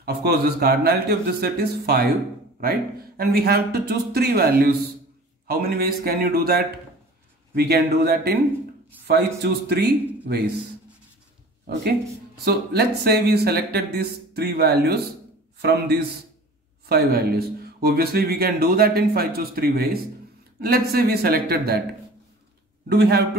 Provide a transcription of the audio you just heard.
Of course, this cardinality of this set is 5, right? And we have to choose 3 values. How many ways can you do that? We can do that in 5 choose 3 ways. Okay, so let's say we selected these 3 values from these 5 values. Obviously, we can do that in 5 choose 3 ways. Let's say we selected that. Do we have to